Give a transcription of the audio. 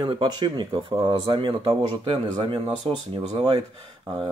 Подшипников, замена того же ТЭНа и замена насоса не вызывает